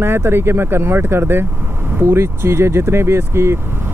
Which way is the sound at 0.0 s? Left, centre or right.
Right.